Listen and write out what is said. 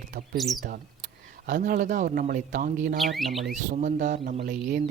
தப்புவித்தார். அதனால தான் அவர் நம்மளை தாங்கினார், நம்மளை சுமந்தார், நம்மளை ஏந்தி.